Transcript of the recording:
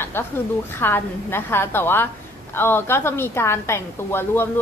ก็คือดูคันนะคะ แต่ว่า ก็จะมีการแต่งตัวร่วมด้วย